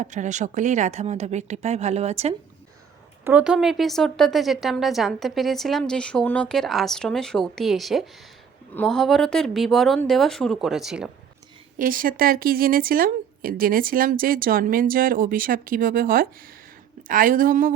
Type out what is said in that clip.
আপনারা সকলেই রাধা মাধবের কৃপায় ভালো আছেন। প্রথম এপিসোডটাতে যেটা আমরা জানতে পেরেছিলাম যে শৌনকের আশ্রমে সৌতি এসে মহাভারতের বিবরণ দেওয়া শুরু করেছিল। এর সাথে আর কি জেনেছিলাম? জেনেছিলাম যে জন্মেঞ্জয়ের অভিশাপ কীভাবে হয়, আয়ুধর্ম।